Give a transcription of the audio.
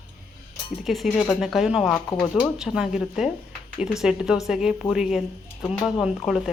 ಇದಕ್ಕೆ ಸೀರೆ ಬದನೆಕಾಯಿ ನಾವು ಹಾಕ್ಕೋಬೋದು, ಚೆನ್ನಾಗಿರುತ್ತೆ. ಇದು ಸೆಟ್ ದೋಸೆಗೆ, ಪೂರಿಗೆ ತುಂಬ ಹೊಂದ್ಕೊಳ್ಳುತ್ತೆ.